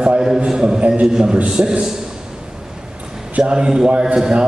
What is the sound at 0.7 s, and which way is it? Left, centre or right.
Speech, right.